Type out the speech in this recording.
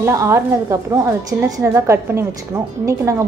எல்லாம் ஆறுனதுக்கப்புறம் அதை சின்ன சின்னதாக கட் பண்ணி வச்சுக்கணும். இன்றைக்கி நாங்கள்